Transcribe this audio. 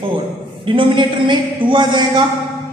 4, denominator में 2 आ जाएगा।